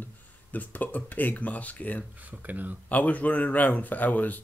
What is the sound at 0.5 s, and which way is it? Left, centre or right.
Speech, left.